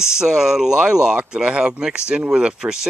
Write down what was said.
This lilac that I have mixed in with a